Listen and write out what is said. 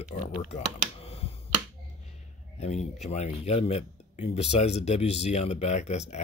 Artwork on them. I mean, come on, you gotta admit, I mean, besides the WZ on the back, that's